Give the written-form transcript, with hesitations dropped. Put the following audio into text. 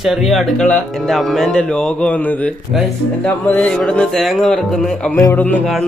ചെറിയ അടുക്കള, എന്റെ അമ്മേന്റെ ലോകം വന്നത്. ഗൈസ്, എന്റെ അമ്മ ദേ ഇവിടുന്ന് തേങ്ങ വറക്കുന്നു. അമ്മ ഇവിടെ ഒന്നും കാണുന്നു.